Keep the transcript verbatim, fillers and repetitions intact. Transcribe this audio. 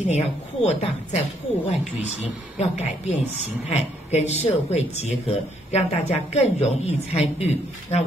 今年要扩大在户外举行，要改变形态，跟社会结合，让大家更容易参与。那。